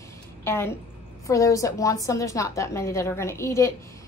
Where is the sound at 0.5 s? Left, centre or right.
Centre.